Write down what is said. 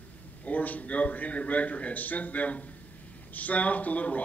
Orders from Governor Henry Rector had sent them south to Little Rock.